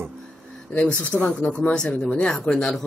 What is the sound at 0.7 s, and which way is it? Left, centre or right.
Speech, left.